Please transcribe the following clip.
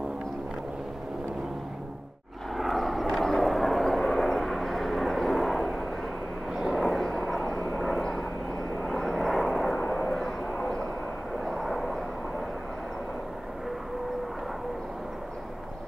(no speech)